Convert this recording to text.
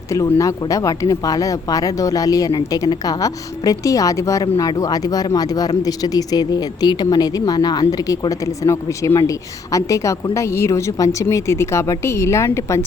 ఉన్నా కూడా వాటిని పారదోలాలి అని అంటే కనుక ప్రతి ఆదివారం నాడు ఆదివారం ఆదివారం దిష్టి తీయటం అనేది మన అందరికీ కూడా తెలిసిన ఒక విషయం అండి. అంతేకాకుండా ఈరోజు పంచమి తిథి కాబట్టి ఇలాంటి